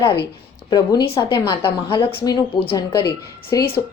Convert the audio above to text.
કરાવી પ્રભુની સાથે માતા મહાલક્ષ્મીનું પૂજન કરી શ્રી.